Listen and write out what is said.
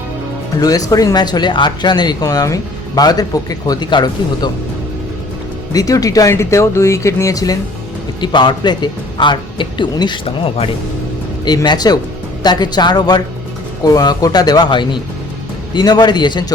Low scoring match হলে 8 রানের economy ভারতের পক্ষে ক্ষতিকারকই হতো। দ্বিতীয় টি-20তেও 2 উইকেট নিয়েছিলেন, একটি পাওয়ার প্লেতে আর একটি 19তম ওভারে। এই ম্যাচেও তাকে 4 ওভার কোটা দেওয়া হয়নি, 3 ওভারে দিয়েছেন।